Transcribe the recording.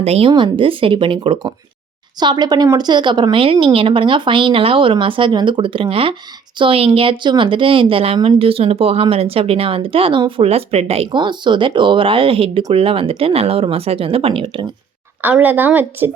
அதையும் வந்து சரி பண்ணி கொடுக்கும். ஸோ அப்ளை பண்ணி முடிச்சதுக்கப்புறமேல் நீங்கள் என்ன பண்ணுங்கள், ஃபைனலாக ஒரு மசாஜ் வந்து கொடுத்துருங்க. ஸோ எங்கேயாச்சும் வந்துட்டு இந்த லெமன் ஜூஸ் வந்து போகாமல் இருந்துச்சு அப்படின்னா வந்துட்டு அதுவும் ஃபுல்லாக ஸ்ப்ரெட் ஆகிக்கும். So that overall ஹெட்டுக்குள்ளே வந்துட்டு நல்ல ஒரு மசாஜ் வந்து பண்ணி விட்டுருங்க. அவ்வளோதான் வச்சு.